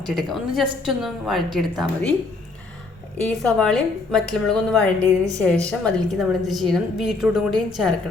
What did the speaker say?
വഴറ്റിയെടുക്കാം. ഒന്ന് ജസ്റ്റ് ഒന്ന് വഴറ്റിയെടുത്താൽ മതി. ഈ സവാളയും വറ്റൽമുളകും ഒന്ന് വഴണ്ടിയതിന് ശേഷം അതിലേക്ക് നമ്മൾ എന്ത് ചെയ്യണം, ബീട്രൂട്ടും കൂടിയും ചേർക്കണം.